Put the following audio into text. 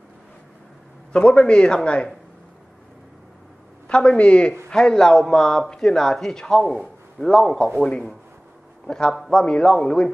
สมมติไม่มีทำไง ถ้าไม่มีให้เรามาพิจารณาที่ช่องร่องของ O-ring นะครับ ว่ามีร่องหรือ